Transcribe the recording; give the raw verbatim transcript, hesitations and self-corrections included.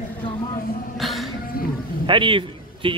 How do you do?